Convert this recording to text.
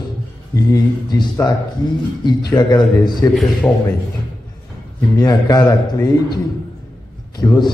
E de estar aqui e te agradecer pessoalmente. E minha cara Cleide, que você